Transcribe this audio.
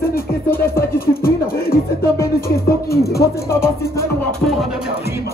Você não esqueceu dessa disciplina e você também não esqueceu que você tava citando a porra da minha rima.